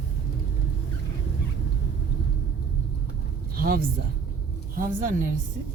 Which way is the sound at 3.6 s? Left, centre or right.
Right.